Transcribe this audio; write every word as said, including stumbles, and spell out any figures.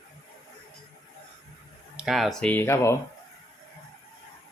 เก้าสี่ครับผม